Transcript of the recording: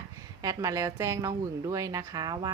แอดมาแล้วแจ้งน้องหวึงด้วยนะคะว่า